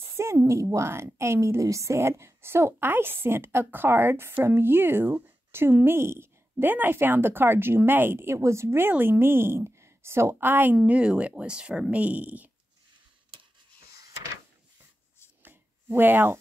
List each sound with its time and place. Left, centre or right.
0.0 s a woman's voice: right
10.8 s speech: centre
15.4 s a sound: right